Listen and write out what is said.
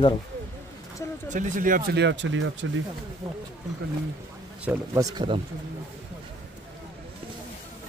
चलिए चलिए, आप चलिए, आप चलिए, आप चलिए। चलो बस खत्म।